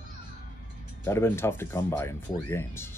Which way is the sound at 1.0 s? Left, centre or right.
Centre.